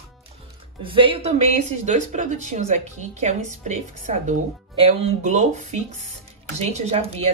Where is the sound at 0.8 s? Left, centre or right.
Centre.